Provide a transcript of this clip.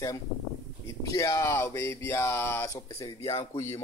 Biribiara a wobɛyɛ biara sɛ wopɛ sɛ biribiara nkɔ yie.